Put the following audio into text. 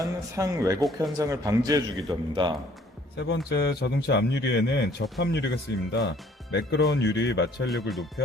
상왜곡 현상을 방지해주기도 합니다. 세 번째, 자동차 앞유리에는 접합유리가 쓰입니다. 매끄러운 유리 마찰력을 높여